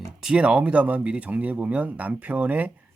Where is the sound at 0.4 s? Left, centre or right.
Right.